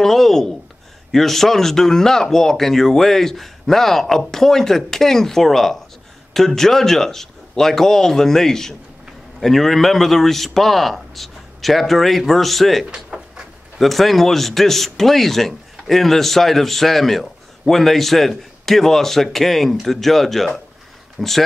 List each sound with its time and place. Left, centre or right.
0.0 s a man's voice: centre
13.1 s a sound: centre
13.7 s a man's voice: centre